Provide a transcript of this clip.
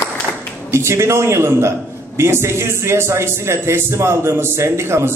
2010 yılında 1800 üye sayısıyla teslim aldığımız sendikamızı